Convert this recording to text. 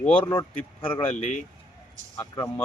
Overload ಟಿಪ್ಪರ್ಗಳಲ್ಲಿ ಅಕ್ರಮ.